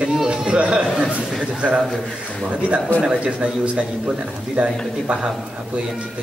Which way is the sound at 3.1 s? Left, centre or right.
Right.